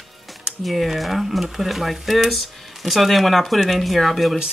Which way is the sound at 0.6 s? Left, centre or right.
Centre.